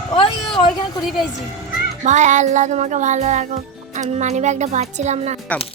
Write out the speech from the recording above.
ওইখানে কুড়িয়ে পেয়েছি। ভাই, আল্লাহ তোমাকে ভালো রাখো, আমি মানি ব্যাগটা পাচ্ছিলাম না।